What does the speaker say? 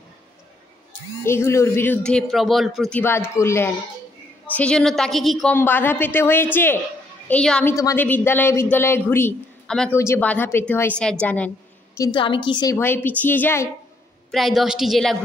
এগুলোর বিরুদ্ধে প্রবল প্রতিবাদ করলেন। সেজন্য তাকে কি কম বাধা পেতে হয়েছে? এই যে আমি তোমাদের বিদ্যালয়ে বিদ্যালয়ে ঘুরি, আমাকেও যে বাধা পেতে হয় স্যার জানেন, কিন্তু আমি কি সেই ভয়ে পিছিয়ে যাই? প্রায় 10টি জেলা।